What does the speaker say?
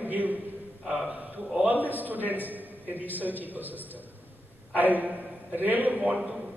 Give to all the students a research ecosystem. I really want to